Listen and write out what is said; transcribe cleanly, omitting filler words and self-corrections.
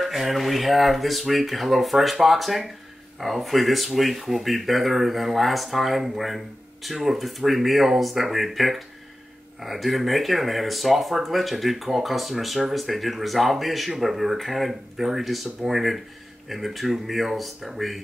And we have this week HelloFresh boxing. Hopefully this week will be better than last time when two of the three meals that we had picked didn't make it and they had a software glitch. I did call customer service. They did resolve the issue, but we were kind of very disappointed in the two meals that we